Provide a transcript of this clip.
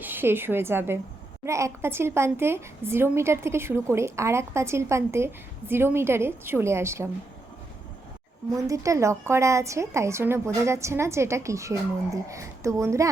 শেষ হয়ে যাবে। আমরা এক পাঁচিল প্রান্তে 0 মিটার থেকে শুরু করে আর এক পাঁচিল প্রান্তে 0 মিটারে চলে আসলাম। মন্দিরটা লক করা আছে, তাই জন্য বোঝা যাচ্ছে না যে এটা কিসের মন্দির। তো বন্ধুরা।